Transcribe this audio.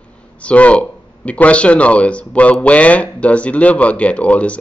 So the question now is, well, where does the liver get all this